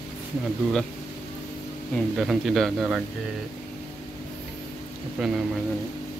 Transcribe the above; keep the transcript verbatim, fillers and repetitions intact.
Madu lah. Mudah-mudahan tidak ada lagi apa namanya.